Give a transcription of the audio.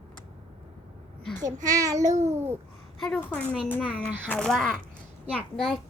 15 ลูก ถ้าทุกคนเม้นต์มานะคะว่าอยากได้